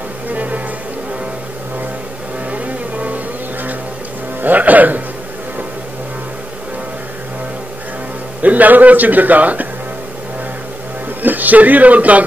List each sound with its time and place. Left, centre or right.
0.3 s music: right
2.5 s music: right
4.4 s a man's voice: right
8.4 s a man's voice: right
11.2 s a man's voice: right